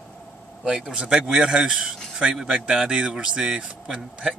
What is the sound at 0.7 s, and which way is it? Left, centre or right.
Speech, centre.